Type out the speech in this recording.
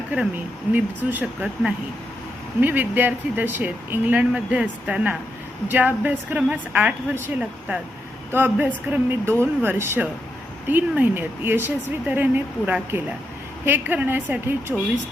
पराक्रमी निपजू शकत नाही. मी विद्यार्थी दशेत इंग्लंडमध्ये असताना ज्या अभ्यासक्रमास 8 वर्षे लागतात, तो अभ्यासक्रम मी 2 वर्ष 3 महिन्यात यशस्वी तऱ्हेने पुरा केला. हे करण्यासाठी 24.